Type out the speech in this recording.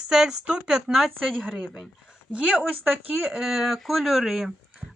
115 гривень. Є ось такі кольори.